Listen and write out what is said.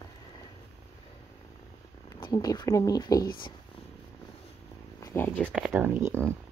Thank you for the meat face. See, I just got done eating.